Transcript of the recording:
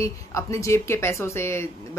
अपने जेब के पैसों से।